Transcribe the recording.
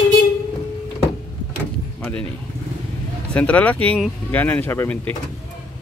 Mao din ni. Central locking, gana ni siya permente.